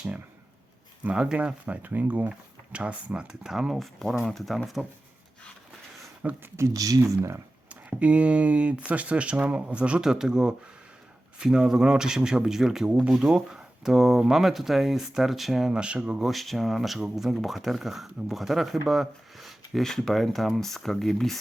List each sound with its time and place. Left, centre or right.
1.0 s speech: centre
1.6 s speech: right
2.7 s speech: centre
6.2 s speech: right
6.6 s speech: right
7.2 s speech: right
7.7 s speech: right
16.2 s speech: centre